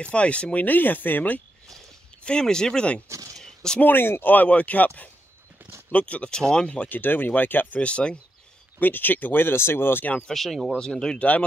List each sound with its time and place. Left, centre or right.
0.0 s speech: left
0.7 s speech: left
2.2 s speech: centre
3.3 s a sound: centre
3.8 s speech: left; by 6.9 s centre
6.9 s speech: left
7.8 s speech: left
8.7 s speech: left
10.3 s speech: centre
10.8 s speech: centre
11.1 s speech: left